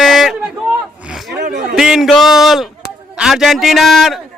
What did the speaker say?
3 গোল আর্জেন্টিনার।